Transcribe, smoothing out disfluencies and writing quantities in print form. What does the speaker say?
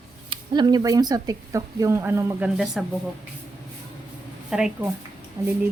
Alam niyo ba yung sa TikTok, yung ano maganda sa buhok? Try ko. Maliligo.